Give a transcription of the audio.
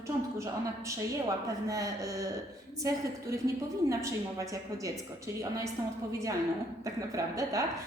Początku, że ona przejęła pewne cechy, których nie powinna przejmować jako dziecko, czyli ona jest tą odpowiedzialną tak naprawdę, tak?